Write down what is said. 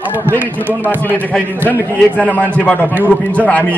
अब फेरि चितवनवासीले देखाइदिन्छन् कि एकजना मान्छेबाट बिउ रोपिन्छ र हामी।